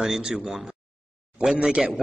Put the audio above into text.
Into one. When they get